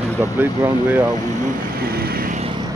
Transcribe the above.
Is the playground where we used to.